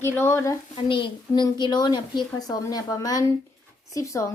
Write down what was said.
กิโลเด้ออันนี้1 กิโลเนี่ยพริกผสมเนี่ยประมาณ12